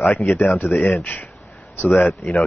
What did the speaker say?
I can get down to the inch so that,